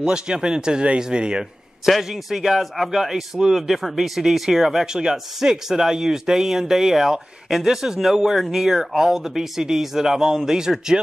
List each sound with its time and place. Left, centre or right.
0.0 s speech: right
1.9 s speech: centre